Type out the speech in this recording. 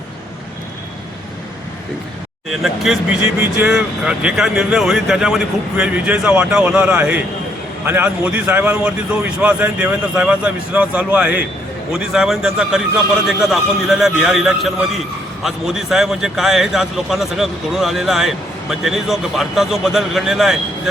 नक्कीच बीजेपीचे जे काय निर्णय होईल त्याच्यामध्ये खूप विजयचा वाटा होणार आहे. आणि आज मोदी साहेबांवरती जो विश्वास आहे आणि देवेंद्र साहेबांचा विश्वास चालू आहे. मोदी साहेबांनी त्यांचा करिश्मा परत एकदा दाखवून दिलेला आहे बिहार इलेक्शनमध्ये. आज मोदी साहेब म्हणजे काय आहे ते आज लोकांना सगळं घडून आलेलं आहे. मग त्यांनी जो भारतात जो बदल घडलेला आहे.